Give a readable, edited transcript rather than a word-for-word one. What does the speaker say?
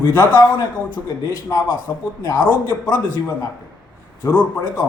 વિધાતાઓને કહું છું કે દેશના આવા સપૂતને આરોગ્યપ્રદ જીવન આપે. જરૂર પડે તો.